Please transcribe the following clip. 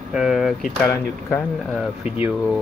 Kita lanjutkan video.